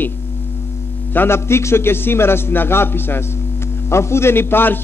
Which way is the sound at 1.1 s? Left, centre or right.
Left.